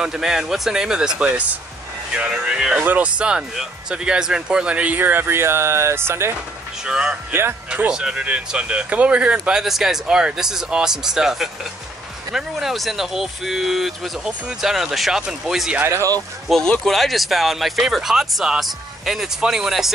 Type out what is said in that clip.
On demand. What's the name of this place? You got it right here. A Little Sun. Yeah. So if you guys are in Portland, are you here every Sunday? Sure are. Yeah? Every Cool. Saturday and Sunday. Come over here and buy this guy's art. This is awesome stuff. Remember when I was in the Whole Foods? Was it Whole Foods? I don't know, the shop in Boise, Idaho? Well, look what I just found. My favorite hot sauce. And it's funny when I